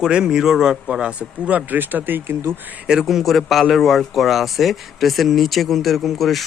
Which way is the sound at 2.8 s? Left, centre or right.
Centre.